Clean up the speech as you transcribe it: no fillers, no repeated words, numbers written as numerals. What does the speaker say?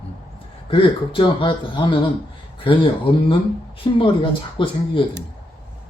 그렇게 걱정하면은 괜히 없는 흰머리가 자꾸 생기게 됩니다.